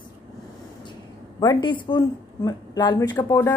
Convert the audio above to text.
1 teaspoon लाल मिर्च का powder.